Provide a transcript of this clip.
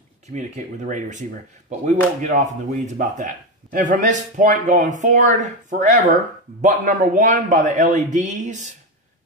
communicate with the radio receiver. But we won't get off in the weeds about that. And from this point going forward, forever, button number 1 by the LEDs.